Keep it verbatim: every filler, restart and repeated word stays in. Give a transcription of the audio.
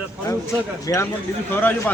મેળામાં બીજું ખવડાવજો.